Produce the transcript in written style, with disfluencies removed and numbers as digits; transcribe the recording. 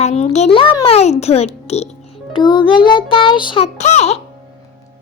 গেল মাছ ধরতে, টু গেল তার সাথে।